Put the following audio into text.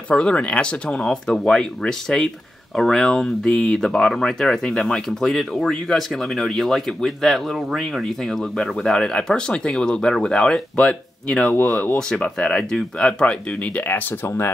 Further and acetone off the white wrist tape around the bottom right there. I think that might complete it. Or you guys can let me know, do you like it with that little ring, or do you think it would look better without it? I personally think it would look better without it, but you know, we'll see about that. I probably do need to acetone that.